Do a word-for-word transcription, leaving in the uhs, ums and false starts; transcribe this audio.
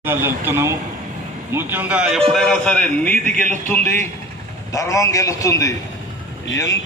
తెలుపుతున్నాము. ముఖ్యంగా ఎప్పుడైనా సరే నీతి గెలుస్తుంది, ధర్మం గెలుస్తుంది. ఎంత.